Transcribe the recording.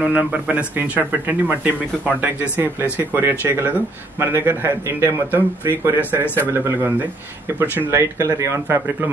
Number పైన screen shot పెట్టండి, మా టీం మీకు కాంటాక్ట్ చేసి ఈ ప్లేస్ కి కొరియర్ చేయగలదు. మన దగ్గర ఇండియా మొత్తం free courier service available గా ఉంది. ఇప్పుడు చూడండి, light colour rayon fabric లో.